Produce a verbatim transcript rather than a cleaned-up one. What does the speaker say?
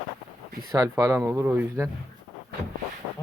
İshal falan olur, o yüzden.